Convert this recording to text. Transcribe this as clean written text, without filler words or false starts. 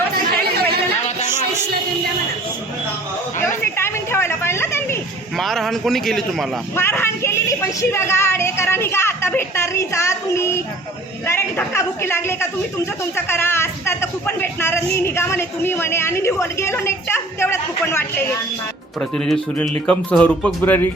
व्यवस्थित टायमिंग ठेवायला पाहिजे ना त्यांनी. मारहाण कोणी केली तुम्हाला? मारहाण केलेली, पण शिव्यागाड हे करा, निघा, आता भेटणार नाही, जा तुम्ही. डायरेक्ट धक्काबुक्की लागले का तुम्ही तुमचं तुमचं करा, असता तर कुपन भेटणार नाही, निघा म्हणे तुम्ही म्हणे. आणि निघून गेलो नेक्ट, तेवढ्यात कुपन वाटले गेले. प्रतिनिधी सुनील निकमसह रूपक बिरारी.